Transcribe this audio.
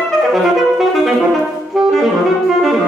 (no speech)